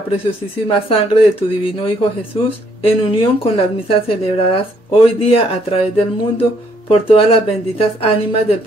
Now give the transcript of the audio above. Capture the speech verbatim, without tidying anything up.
Preciosísima sangre de tu divino Hijo Jesús, en unión con las misas celebradas hoy día a través del mundo por todas las benditas ánimas del